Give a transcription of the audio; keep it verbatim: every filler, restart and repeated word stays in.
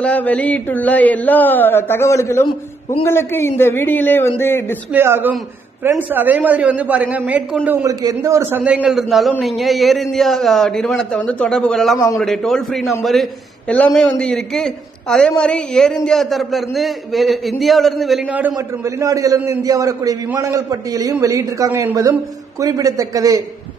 வெளியிட்டுள்ள எல்லா தகவல்களும் உங்களுக்கு இந்த வீடியோலே வந்து டிஸ்பிளே ஆகும். ஃப்ரெண்ட்ஸ், அதே மாதிரி வந்து பாருங்க, மேற்கொண்டு உங்களுக்கு எந்த ஒரு சந்தேகங்கள் இருந்தாலும் நீங்க ஏர் இந்தியா நிறுவனத்தை வந்து தொடர்பு கொள்ளலாம். அவங்களுடைய toll free number எல்லாமே வந்து இருக்கு. அதே மாதிரி ஏர் இந்தியா தரப்புல இருந்து இந்தியாவிலிருந்து வெளிநாடு மற்றும் வெளிநாடுகளிலிருந்து இந்தியா வரக்கூடிய விமானங்கள் பட்டியலையும் வெளியிட்டிருக்காங்க என்பதும் குறிப்பிடத்தக்கது.